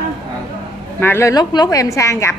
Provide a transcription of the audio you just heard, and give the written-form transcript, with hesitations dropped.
Mà lúc em sang gặp.